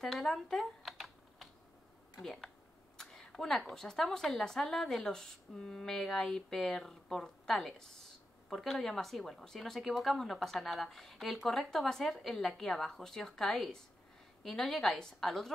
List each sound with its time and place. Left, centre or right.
0.0 s computer keyboard: centre
2.2 s a woman's voice: centre